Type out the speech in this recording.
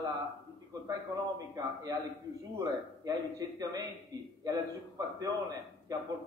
Alla difficoltà economica e alle chiusure e ai licenziamenti e alla disoccupazione che ha portato.